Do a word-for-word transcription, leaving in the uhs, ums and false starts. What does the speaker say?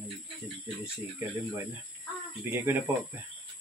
Si Kalimbuel. Ibigay ko na po.